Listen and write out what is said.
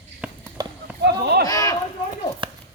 ഓ.